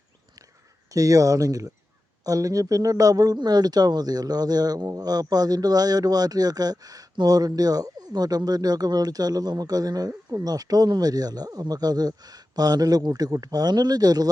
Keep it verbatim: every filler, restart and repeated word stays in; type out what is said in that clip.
ചെയ്യുകയാണെങ്കിൽ. അല്ലെങ്കിൽ പിന്നെ ഡബിൾ മേടിച്ചാൽ മതിയല്ലോ. അത് അപ്പം അതിന്റേതായ ഒരു ബാറ്ററിയൊക്കെ നൂറിന്റെയോ നൂറ്റമ്പതിന്റെയോ ഒക്കെ മേടിച്ചാലും നമുക്കതിന് നഷ്ടമൊന്നും വരികയില്ല. നമുക്കത് പാനൽ കൂട്ടി കൂട്ടി പാനൽ ചെറുതാണ്.